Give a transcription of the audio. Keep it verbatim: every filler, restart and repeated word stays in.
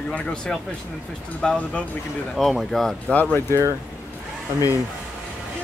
You want to go sail fishing and fish to the bow of the boat? We can do that. Oh my God, that right there. I mean,